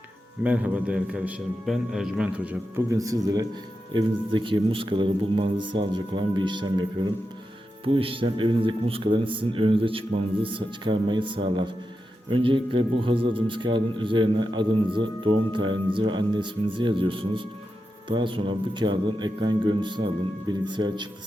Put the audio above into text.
Merhaba değerli kardeşlerim, ben Ercüment Hoca. Bugün sizlere evinizdeki muskaları bulmanızı sağlayacak olan bir işlem yapıyorum. Bu işlem evinizdeki muskaların sizin önünüze çıkarmayı sağlar. Öncelikle bu hazırladığımız kağıdın üzerine adınızı, doğum tarihinizi ve anne isminizi yazıyorsunuz. Daha sonra bu kağıdın ekran görüntüsünü alın, bilgisayar çıktısı.